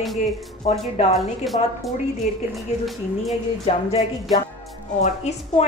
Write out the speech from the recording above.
और ये डालने के बाद थोड़ी देर के लिए ये जो चीनी है ये जम जाएगी। और इस पॉइंट।